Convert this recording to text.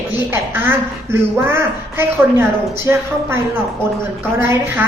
ที่แอบอ้าง หรือว่าให้คนอย่าหลงเชื่อเข้าไปหลอกโอนเงินก็ได้นะคะ